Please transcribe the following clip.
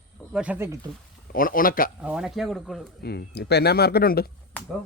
വർഷത്തിൽ കിട്ടും. ഉണക്ക. ഉണക്കിയേ കൊടുക്കുള്ളൂ. ഇപ്പം എന്നാ മാർക്കറ്റുണ്ട്? ഇപ്പോൾ.